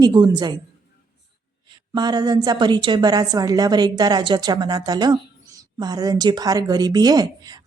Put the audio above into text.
निघून जाईन. महाराजांचा परिचय बराच वाढल्यावर एकदा राजाच्या मनात आलं, महाराजांची फार गरिबी आहे.